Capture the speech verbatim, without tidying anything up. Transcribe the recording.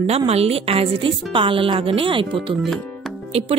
మళ్ళీ as it is పాలలాగానే అయిపోతుంది. ఇప్పుడు.